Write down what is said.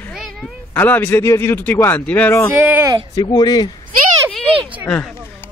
Allora vi siete divertiti tutti quanti, vero? Sì. Sicuri? Sì, sì.